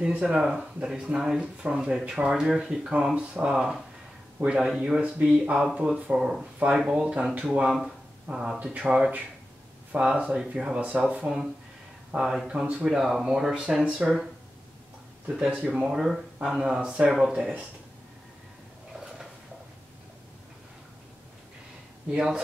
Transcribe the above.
Things that is nice from the charger, it comes with a USB output for 5 volt and 2 amp to charge fast if you have a cell phone. It comes with a motor sensor to test your motor and a servo test. It also